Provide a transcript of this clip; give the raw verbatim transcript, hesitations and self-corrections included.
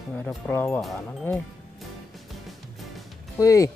Nggak ada perlawanan eh. Wih.